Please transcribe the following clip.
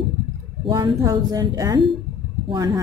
1000 and 100.